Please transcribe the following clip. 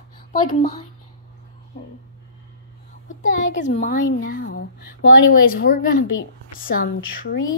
Like mine. What the heck is mine now? Well, anyways, we're gonna beat some tree.